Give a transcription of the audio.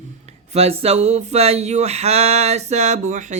ফাসাউফা ইউহাসাবু।